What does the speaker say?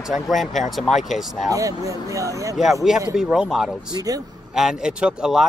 And grandparents, in my case now. Yeah, we are. Yeah, we have to be role models. We do. And it took a lot.